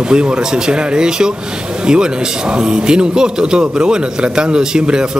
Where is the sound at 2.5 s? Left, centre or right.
Centre.